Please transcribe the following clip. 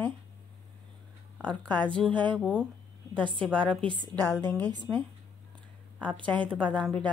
और काजू है वो 10 से 12 पीस डाल देंगे इसमें। आप चाहे तो बादाम भी डाल।